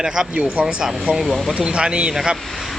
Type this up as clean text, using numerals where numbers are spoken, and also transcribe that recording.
นะครับ อยู่คลอง3คลองหลวงปทุมธานีนะครับ